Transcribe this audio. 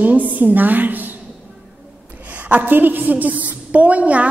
Ensinar, aquele que se dispõe a